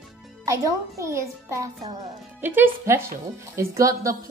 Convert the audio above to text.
I don't think it's special. It is special. It's got the